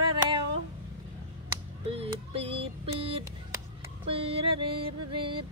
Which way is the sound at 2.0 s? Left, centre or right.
Centre.